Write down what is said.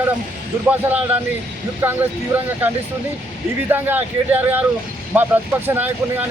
దుర్భాషలాడడాన్ని youth Congress తీవ్రంగా ఖండిస్తుంది. ఈ విధంగా కేటీఆర్ గారు మా ప్రతిపక్ష నాయకుడిని కానీ